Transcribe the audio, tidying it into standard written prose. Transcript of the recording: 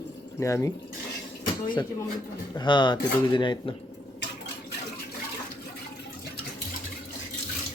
आणि आम्ही रोहिणीची मम्मी पण. हां, ते दोघे जणी आहेत ना.